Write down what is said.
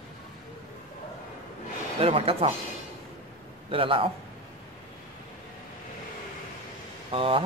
Đây là mặt cắt dọc. Đây là não.